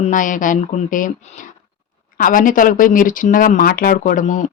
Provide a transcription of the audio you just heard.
ఉన్నాయి అనుకుంటే అవన్నీ తొలగిపోయి మీరు చిన్నగా మాట్లాడుకోవడము.